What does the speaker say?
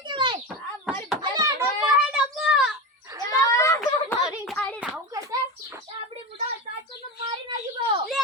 આ મારી અલા, ડબ્બો હે ડબ્બો. મારી ગાડી આવું કરશે આપણી મોટા સાચો મારી નાખી બો.